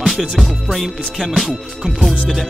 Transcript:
My physical frame is chemical, composed of the